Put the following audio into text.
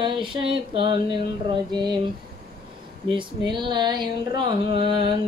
Syaitonir rajim. Bismillahirrahmanirrahim.